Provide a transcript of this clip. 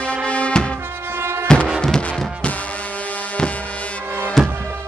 (no speech)